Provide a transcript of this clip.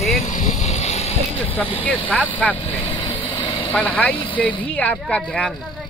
खेल कूद, इन सबके साथ साथ में पढ़ाई से भी आपका ध्यान।